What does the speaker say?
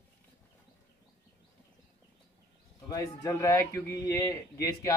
तो गाइस जल रहा है क्योंकि ये गैस के।